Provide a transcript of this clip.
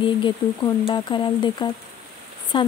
ගෙතු කොණ්ඩා කරල් දෙකත්.